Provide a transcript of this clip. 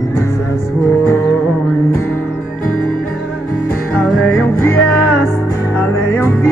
Słońc. Aleją gwiazd, aleją.